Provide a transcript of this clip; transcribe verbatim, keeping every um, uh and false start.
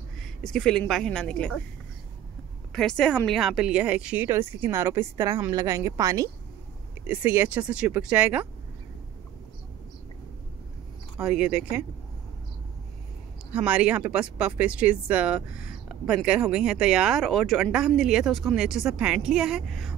इसकी फिलिंग बाहर ना निकले। फिर से हम यहाँ पे लिया है एक शीट और इसके किनारों पे इसी तरह हम लगाएंगे पानी, इससे ये अच्छा सा चिपक जाएगा। और ये देखें हमारे यहाँ पे पफ पेस्ट्रीज़ बनकर हो गई हैं तैयार। और जो अंडा हमने लिया था उसको हमने अच्छे से फेंट लिया है।